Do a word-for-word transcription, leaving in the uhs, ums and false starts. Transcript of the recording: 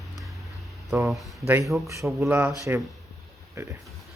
তো যাই হোক, সবগুলা সে।